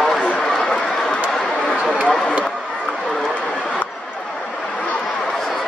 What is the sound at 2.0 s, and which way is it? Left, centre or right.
Run, left.